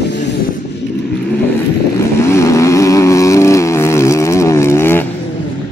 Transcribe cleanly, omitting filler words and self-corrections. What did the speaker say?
(no speech)